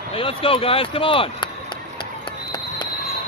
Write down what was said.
Hey, let's go, guys. Come on.